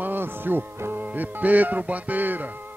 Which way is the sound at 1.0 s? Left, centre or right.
Right.